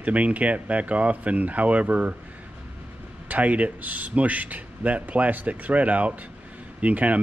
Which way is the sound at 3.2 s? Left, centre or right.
Right.